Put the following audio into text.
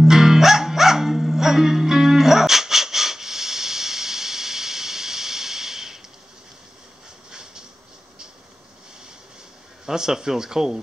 That stuff feels cold.